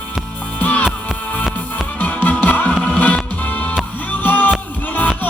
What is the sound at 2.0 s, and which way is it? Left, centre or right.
Music, left.